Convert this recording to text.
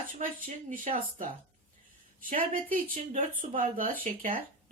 Açmak için nişasta. Şerbeti için 4 su bardağı şeker,